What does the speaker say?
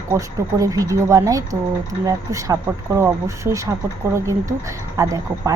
কষ্ট করে ভিডিও বানাই, তো তোমরা একটু সাপোর্ট করো, অবশ্যই সাপোর্ট করো কিন্তু। আর দেখো।